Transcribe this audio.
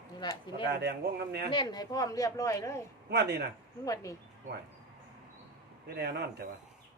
นี่แหละสิเน้น ปากกาแดงวงน้ำเนี่ย เน้นให้พร้อมเรียบร้อยเลย งวดนี้นะ งวดนี้ ห่วยคือแน่นอนแต่ว่า